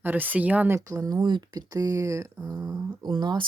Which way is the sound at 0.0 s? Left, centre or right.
Right.